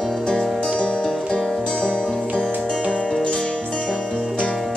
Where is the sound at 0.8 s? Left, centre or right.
Left.